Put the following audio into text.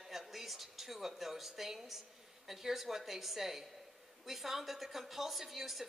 At least two of those things. And here's what they say. We found that the compulsive use of